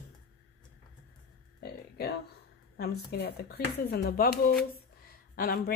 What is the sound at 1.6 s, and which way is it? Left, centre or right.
Speech, left.